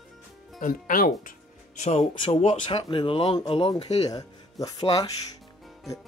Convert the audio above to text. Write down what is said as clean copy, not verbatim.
and out. So what's happening along here, the flash,